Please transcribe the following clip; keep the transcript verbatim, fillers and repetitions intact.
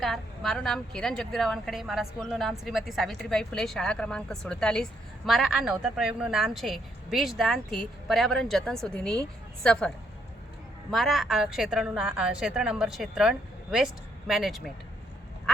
નમસ્કાર, મારું નામ કિરણ જગદીરાવ વાનખડે. મારા સ્કૂલનું નામ શ્રીમતી સાવિત્રીબાઈ ફૂલે, શાળા ક્રમાંક સુડતાલીસ. મારા આ નવતર પ્રયોગનું નામ છે બીજદાનથી પર્યાવરણ જતન સુધીની સફર. મારા આ ક્ષેત્રનું ના ક્ષેત્ર નંબર છે ત્રણ, વેસ્ટ મેનેજમેન્ટ.